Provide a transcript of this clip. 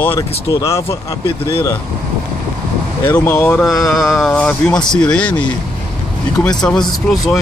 Hora que estourava a pedreira. Era uma hora, havia uma sirene e começavam as explosões.